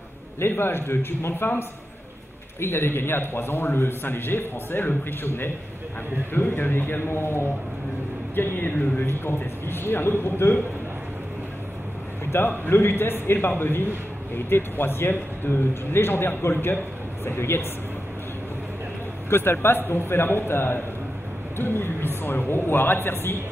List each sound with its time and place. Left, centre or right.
0.4 s a man's voice: left
12.3 s a man's voice: left
19.2 s a man's voice: left